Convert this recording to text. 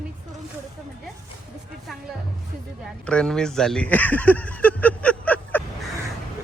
Mix करून थोडंसं म्हणजे बिस्किट चांगलं शिजू द्या. ट्रेन मिस झाली.